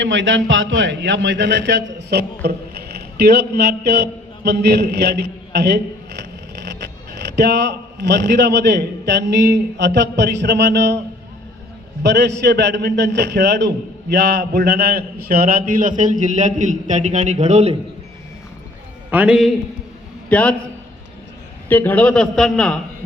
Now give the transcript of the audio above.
मैदान पाहतोय, या मैदानाच्याच समोर टिळक नाट्य मंदिर या ठिकाणी आहे. त्या मंदिरामध्ये त्यांनी अथक परिश्रमानं बरेचसे बॅडमिंटनचे खेळाडू या बुलढाणा शहरातील असेल, जिल्ह्यातील, त्या ठिकाणी घडवले आणि त्याच ते घडवत असताना.